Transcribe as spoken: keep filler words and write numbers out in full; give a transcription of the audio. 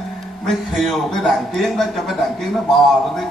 mới khiều cái đàn kiến đó cho cái đàn kiến nó bò lên.